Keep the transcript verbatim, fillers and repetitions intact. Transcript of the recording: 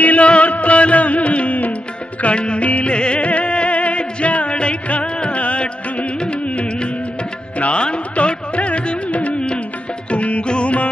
நீலோற்பலம் கண்ணிலே ஜாடை காட்டும், நான் தொட்டதும் குங்கும.